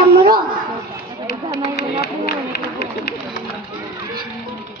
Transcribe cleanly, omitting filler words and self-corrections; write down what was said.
Rose.